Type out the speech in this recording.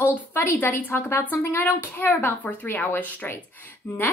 Old fuddy-duddy talk about something I don't care about for 3 hours straight. Next.